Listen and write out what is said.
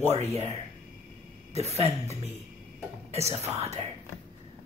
Warrior. Defend me as a father.